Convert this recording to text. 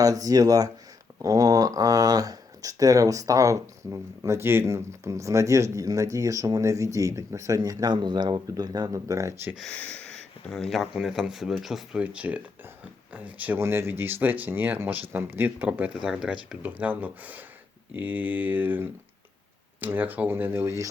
З'їла. О, а 4 оставив, ну, в надії, що вони відійдуть. На сьогодні гляну, зараз піду гляну, до речі, як вони там себе чувствують, чи вони відійшли, чи ні. Може, там лід пробити, зараз, до речі, піду гляну. І якщо вони не відійшли,